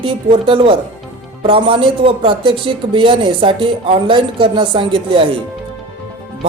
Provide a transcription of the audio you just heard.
पोर्टलवर प्रमाणित व प्रात्यक्षिक बियाणे साठी ऑनलाईन करण्यास सांगितले आहे.